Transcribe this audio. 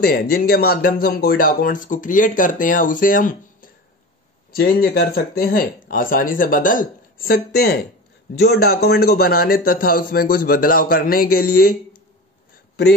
हैं, जिनके माध्यम से हम कोई डॉक्यूमेंट्स को क्रिएट करते हैं उसे हम चेंज कर सकते हैं, आसानी से बदल सकते हैं। जो डॉक्यूमेंट को बनाने तथा उसमें कुछ बदलाव करने के लिए।